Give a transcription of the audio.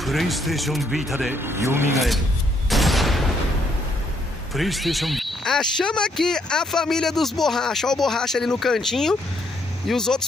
PlayStation Vita で蘇る。 PlayStation。 Achamos aqui a família dos Borracha. Olha o Borracha ali no cantinho e os outros.